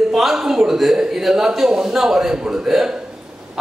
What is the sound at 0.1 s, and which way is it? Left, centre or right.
A man's voice, centre.